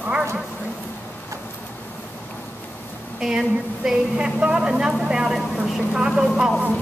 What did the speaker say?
Our history. And they have thought enough about it for Chicago Alton.